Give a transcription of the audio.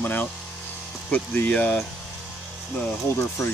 Out, put the holder for